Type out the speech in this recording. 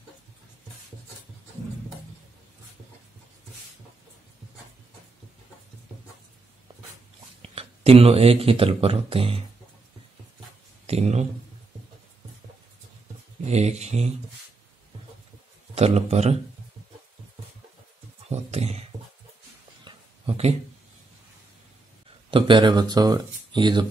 तीनों एक ही तल पर होते हैं, तीनों एक ही तल पर होते हैं। ओके, तो प्यारे बच्चों, ये जो